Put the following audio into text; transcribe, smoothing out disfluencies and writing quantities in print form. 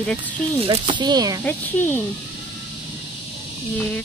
Let's see. Let's see. Let's see. Yes.